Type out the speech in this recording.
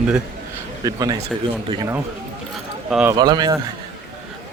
வந்து விற்பனை செய்து கொண்டிருக்கணும். வழமையாக.